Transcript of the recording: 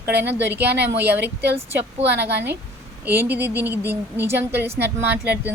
ఎక్కడైనా దొరికానేమో, ఎవరికి తెలుసు చెప్పు అనగానే, ఏంటిది దీనికి నిజం తెలిసినట్టు మాట్లాడుతుంది.